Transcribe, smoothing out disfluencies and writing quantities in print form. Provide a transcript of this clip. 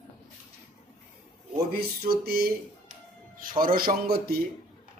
Abhishruti স্বরসঙ্গতি।